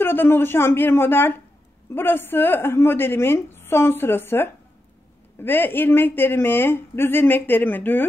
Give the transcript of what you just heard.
Sıradan oluşan bir model. Burası modelimin son sırası ve ilmeklerimi, düz ilmeklerimi düz.